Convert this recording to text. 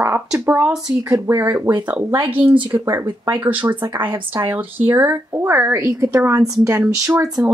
Cropped bra, so you could wear it with leggings, you could wear it with biker shorts like I have styled here, or you could throw on some denim shorts and a